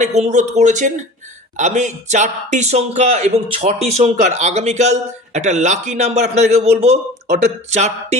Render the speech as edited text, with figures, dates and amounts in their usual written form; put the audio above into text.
অনুরোধ করেছেন, আমি 4টি সংখ্যা এবং 6টি সংখ্যার আগামীকাল একটা লাকি নাম্বার আপনাদেরকে বলবো, অর্থাৎ 4টি।